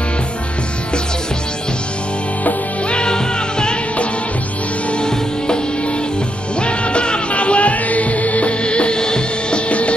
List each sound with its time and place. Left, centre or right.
2.9 s music: left
4.9 s music: left
6.6 s music: left
8.6 s music: left
9.7 s music: left